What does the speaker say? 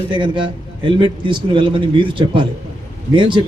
వెళ్తే కనుక హెల్మెట్ తీసుకుని వెళ్ళమని మీరు చెప్పాలి. మేము.